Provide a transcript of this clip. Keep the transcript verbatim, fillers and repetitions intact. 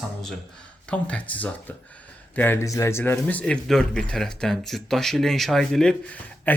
Sanuzel. Tam təchizatdır. Dəyərli izləyicilərimiz, ev dörd bir tərəfdən cütdaş ilə inşa edilib.